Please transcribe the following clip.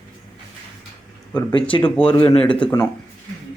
ஒரு பெட்ஷீட்டு போர்வை ஒன்று எடுத்துக்கணும்.